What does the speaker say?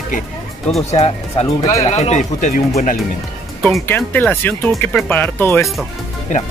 Que todo sea salubre, que la gente disfrute de un buen alimento. ¿Con qué antelación tuvo que preparar todo esto? Mira,